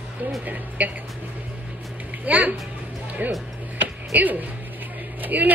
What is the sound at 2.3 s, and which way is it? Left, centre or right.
Speech, right.